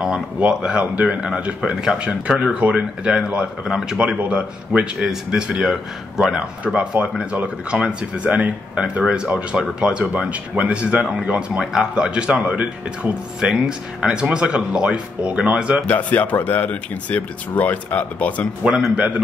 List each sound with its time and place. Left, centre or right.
0.0 s speech: centre
5.6 s speech: centre
15.9 s speech: centre
18.9 s speech: centre